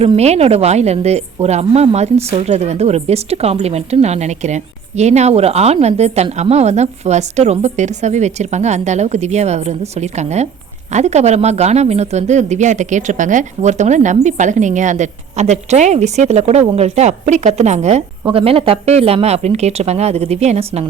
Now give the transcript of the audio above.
ஒரு மேனோட வாயிலிருந்து ஒரு அம்மா மாதிரின்னு சொல்கிறது வந்து ஒரு பெஸ்ட் காம்ப்ளிமெண்ட்டுன்னு நான் நினைக்கிறேன். ஏன்னா ஒரு ஆண் வந்து தன் அம்மாவை தான் ஃபஸ்ட்டு ரொம்ப பெருசாகவே வச்சுருப்பாங்க. அந்த அளவுக்கு திவ்யாவை அவர் வந்து சொல்லியிருக்காங்க. அதுக்கப்புறமா கானா வினோத் வந்து திவ்யா கிட்ட கேட்டிருப்பாங்க, ஒருத்தவங்கள நம்பி பழகுனீங்க, அந்த அந்த ட்ரே விஷயத்துல கூட உங்கள்கிட்ட அப்படி கத்துனாங்க, உங்க மேல தப்பே இல்லாம அப்படின்னு கேட்டிருப்பாங்க. அதுக்கு திவ்யா என்ன சொன்னாங்க?